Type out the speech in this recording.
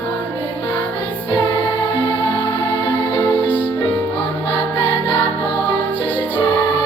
Torbie miałeś zwierz, on łapę da pocieszy cię.